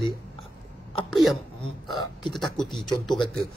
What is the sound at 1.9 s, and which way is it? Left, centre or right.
Speech, centre.